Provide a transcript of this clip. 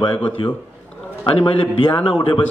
भएको थियो। अनि मैले बिहान उठेपछि।